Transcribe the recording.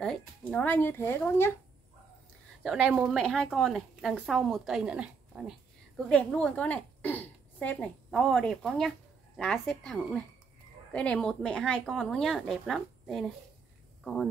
Đấy, nó là như thế các bác nhá. Chậu này một mẹ hai con này, đằng sau một cây nữa này, con này cực đẹp luôn các bác này. Xếp này, to đẹp các bác nhá. Lá xếp thẳng này. Cây này một mẹ hai con các bác nhá, đẹp lắm. Đây này. Con.